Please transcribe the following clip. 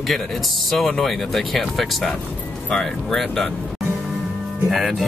Get it. It's so annoying that they can't fix that. Alright, rant done. And